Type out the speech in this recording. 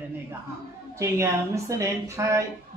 那个啊，这个穆斯林他。